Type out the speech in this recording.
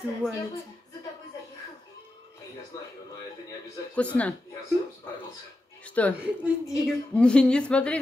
Валится. Вкусно? Что? Иди. Не смотри.